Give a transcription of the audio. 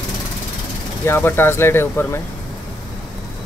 यहाँ पर torch light है ऊपर में।